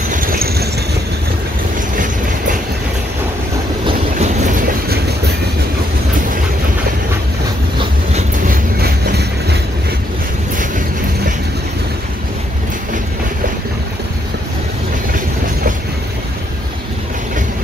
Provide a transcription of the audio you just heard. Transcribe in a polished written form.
(no speech)